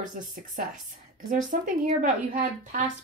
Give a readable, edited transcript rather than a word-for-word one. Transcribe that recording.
Towards the success. Because there's something here about you had past